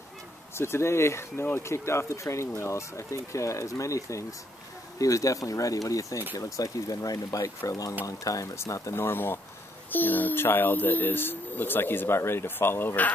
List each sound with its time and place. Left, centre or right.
0.6 s speech: left
8.9 s speech: left